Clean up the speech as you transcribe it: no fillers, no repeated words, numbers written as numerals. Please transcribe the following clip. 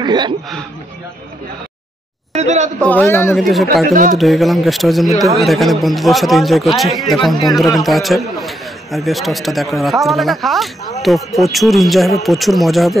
তো ভাই আমরা কিন্তু সব পার্কের মধ্যে ঢুকে গেলাম গেস্ট হাউসের মধ্যে, আর এখানে বন্ধুদের সাথে এনজয় করছি। দেখো আমার বন্ধুরা কিন্তু আছে। আর গেস্ট হাউসটা দেখো রাত্রিবেলা, তো প্রচুর এনজয় হবে, প্রচুর মজা হবে।